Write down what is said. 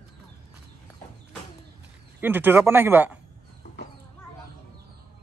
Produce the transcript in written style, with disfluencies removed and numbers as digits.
Ini deder apa nih, Mbak?